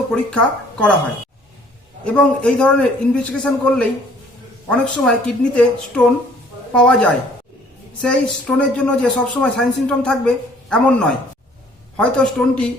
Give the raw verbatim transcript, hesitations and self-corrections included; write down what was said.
পরীক্ষা করা হয় এবং এই ধরনের ইনভেস্টিগেশন করলেই অনেক সময় কিডনিতে স্টোন পাওয়া যায়। সেই স্টোনের জন্য যে সবসময় সাইন সিমটম থাকবে এমন নয়, হয়তো স্টোনটি।